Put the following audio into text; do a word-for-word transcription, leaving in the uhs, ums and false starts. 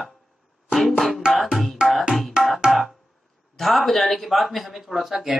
धिन धिन ना धी ना धी ना धा। धा बजाने के बाद में हमें थोड़ा सा गैप।